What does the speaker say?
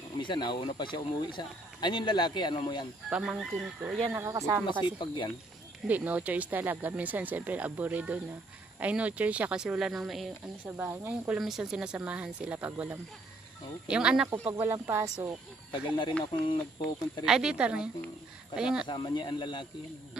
Minsan, nauna pa siya umuwi sa... Ano yung lalaki? Ano mo yan? Pamangkin ko. Yan, nakakasama kasi. Masipag yan. Hindi, no choice talaga. Minsan, siyempre, aburido na. Ay, no choice siya kasi wala nang may, ano sa bahay. Ngayon ko lang minsan sinasamahan sila pag walang... Okay. Yung anak ko, pag walang pasok. Tagal na rin akong nagpupunta rito. Ay, dito rin. Kasama niya ang lalaki yan.